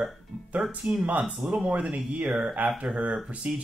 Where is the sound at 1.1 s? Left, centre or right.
Right.